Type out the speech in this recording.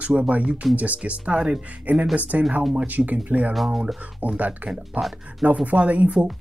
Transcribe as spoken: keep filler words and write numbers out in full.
Whereby you can just get started and understand how much you can play around on that kind of part. Now for further info,